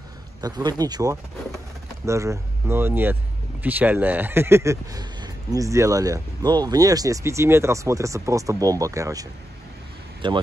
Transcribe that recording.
Так вроде ничего. Даже, но нет, печальная. Не сделали. Но внешне с 5 метров смотрится просто бомба, короче. Прям.